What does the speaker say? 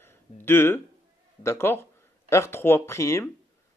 2, d'accord, R3 prime.